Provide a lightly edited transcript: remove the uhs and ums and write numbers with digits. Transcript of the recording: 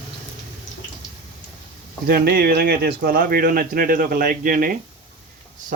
ఇదండి, ఈ విధంగా అయితే వేసుకోవాలా. వీడియో నచ్చినట్టయితే ఒక లైక్ చేయండి.